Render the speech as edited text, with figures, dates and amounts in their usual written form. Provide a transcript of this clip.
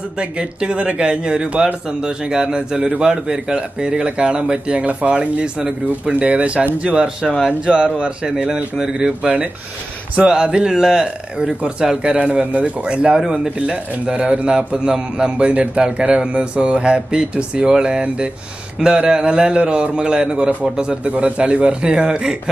ദിവസത്തെ get together കഴിഞ്ഞ് ഒരുപാട് സന്തോഷം. കാരണം വെച്ചാൽ ഒരുപാട് പേരുകളെ കാണാൻ പറ്റി. ഞങ്ങളെ ഫാളിംഗ് ലീവ്സ് എന്നൊരു ഗ്രൂപ്പ് ഉണ്ട്. ഏകദേശം 5 വർഷം, 5-6 വർഷം നിലനിൽക്കുന്ന ഒരു ഗ്രൂപ്പാണ്. സോ അതിലുള്ള ഒരു കുറച്ച് ആൾക്കാരാണ് വന്നത്. എല്ലാവരും വന്നിട്ടില്ല. എന്താ പറയുക, ഒരു 40-50-ന്റെ അടുത്ത ആൾക്കാരാണ് വന്നത്. So happy to see all. And എന്താ പറയുക, നല്ല നല്ലൊരു ഓർമ്മകളായിരുന്നു. കുറേ ഫോട്ടോസ് എടുത്ത്, കുറേ ചളി പറഞ്ഞ്.